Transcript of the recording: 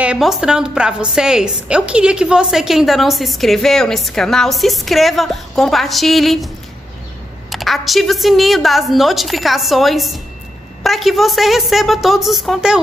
Mostrando pra vocês, eu queria que você que ainda não se inscreveu nesse canal, se inscreva, compartilhe, ative o sininho das notificações para que você receba todos os conteúdos.